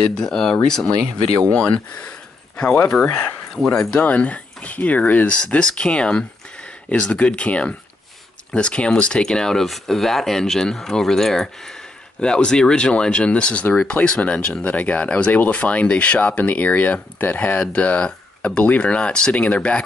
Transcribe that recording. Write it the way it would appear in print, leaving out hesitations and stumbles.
Recently, video 1. However, what I've done here is this cam is the good cam. This cam was taken out of that engine over there. That was the original engine. This is the replacement engine that I got. I was able to find a shop in the area that had, believe it or not, sitting in their back